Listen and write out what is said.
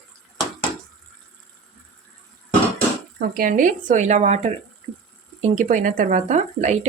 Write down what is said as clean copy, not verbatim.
Okay అండి, so ఇలా water ఇంకిపోయిన తర్వాత లైట్.